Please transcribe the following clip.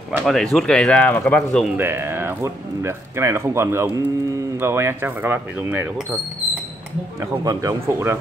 Các bạn có thể rút cái này ra và các bác dùng để hút được. Cái này nó không còn ống đâu nhé, chắc là các bác phải dùng này để hút thôi. Nó không còn cái ống phụ đâu.